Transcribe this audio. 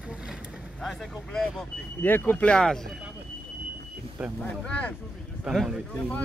Hai să cuplăm un pic. Ne cuplează. E prea mare. Prea mare.